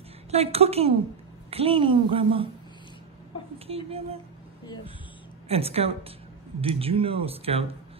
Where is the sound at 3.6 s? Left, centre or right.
Right.